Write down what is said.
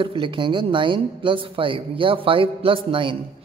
सिर्फ लिखेंगे 9 + 5 या 5 + 9।